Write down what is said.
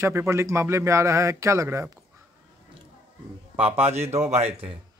Paper leak मामले में आ रहा है, क्या लग रहा है आपको? पापा जी दो भाई थे।